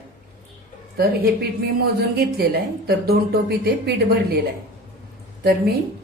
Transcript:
तर हे पीठ मी मोजून घेतलेलं आहे. तर 2 टोप इथे पीठ भरलेलं आहे. तर मी